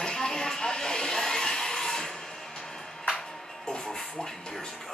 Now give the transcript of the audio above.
Over 40 years ago.